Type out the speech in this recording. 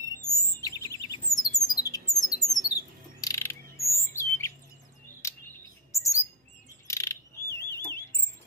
(no speech)